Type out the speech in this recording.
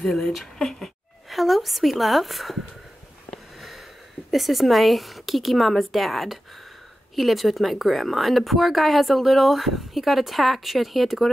Village. Hello, sweet love. This is my Kikimama's dad. He lives with my grandma, and the poor guy has a little, he got attacked, he had to go to